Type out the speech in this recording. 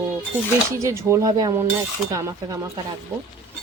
খুব বেশি যে ঝোল হবে এমন না, একটু গামাখা গামাখা রাখবো।